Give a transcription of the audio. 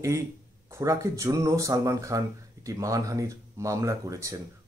এই খোরাকের জন্য সালমান খান একটি মানহানির মামলা করেছেন।